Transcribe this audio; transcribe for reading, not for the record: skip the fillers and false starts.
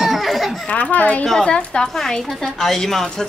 赶快换阿姨车车，走，换阿姨车车。阿姨嘛，车。